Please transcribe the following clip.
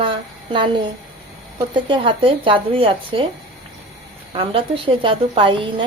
নানি প্রত্যেকের হাতে জাদুই আছে, আমরা তো সে জাদু পাই না।